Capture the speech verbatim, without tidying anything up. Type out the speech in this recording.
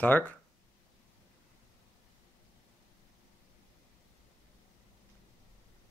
Tak.